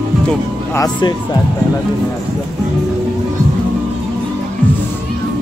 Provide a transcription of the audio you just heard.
तो आज से शायद पहला दिन है आज का।